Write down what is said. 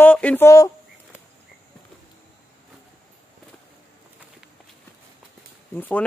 Info. Info.